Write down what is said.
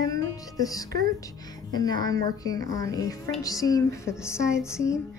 Hemmed the skirt, and now I'm working on a French seam for the side seam.